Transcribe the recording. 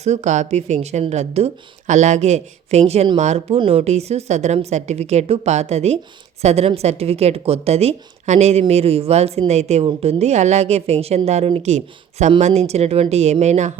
Copy pension రద్దు, అలాగే pension మార్పు నోటీసు, సదరం సర్టిఫికేటు పాతది, సదరం సర్టిఫికేట్ కొత్తది అనేది మీరు ఇవ్వాల్సిందైతే ఉంటుంది. అలాగే పెన్షన్దారునికి సంబంధించినటువంటి ఏమైనా.